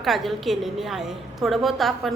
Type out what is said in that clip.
काजल केलेली आहे. थोडं बहुत आपण.